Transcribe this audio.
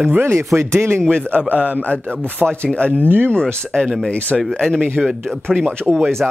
And really, if we're dealing with fighting a numerous enemy, so enemy who are pretty much always